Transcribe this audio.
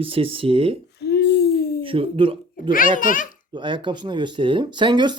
Elbisesi. Şu dur dur, ayakkabısını gösterelim. Sen göster.